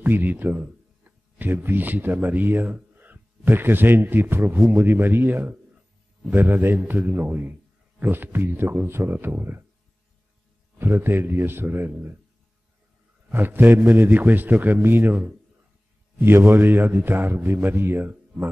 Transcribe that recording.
Spirito che visita Maria, perché senti il profumo di Maria, verrà dentro di noi lo Spirito Consolatore. Fratelli e sorelle, al termine di questo cammino io vorrei additarvi Maria,